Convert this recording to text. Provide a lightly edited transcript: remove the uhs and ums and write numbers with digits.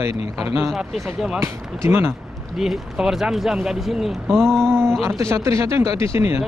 Ini karena artis-artis saja, Mas. Di mana? Di Tower Zamzam, nggak di sini. Oh, artis-artis saja nggak di sini ya?